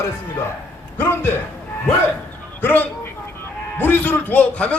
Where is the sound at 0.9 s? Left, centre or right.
Left.